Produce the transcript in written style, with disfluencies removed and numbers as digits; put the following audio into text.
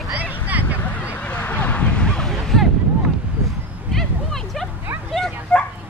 Good boy. Good boy.